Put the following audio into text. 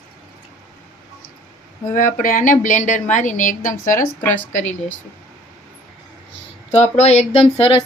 હવે આપણે આને બ્લેન્ડર મારીને એકદમ સરસ ક્રશ કરી લેશું. તો આપણો એકદમ સરસ.